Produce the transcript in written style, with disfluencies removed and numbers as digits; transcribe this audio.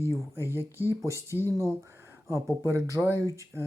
Які постійно попереджають.